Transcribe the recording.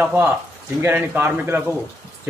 దఫా సింగరేణి కార్మికులకు.